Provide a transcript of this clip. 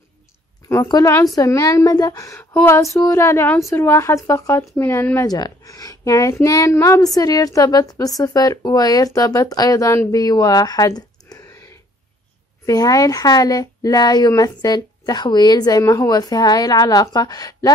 وكل عنصر من المدى هو صورة لعنصر واحد فقط من المجال. يعني 2 ما بصير يرتبط بصفر ويرتبط أيضا بواحد. في هاي الحالة لا يمثل تحويل زي ما هو في هاي العلاقة، لا.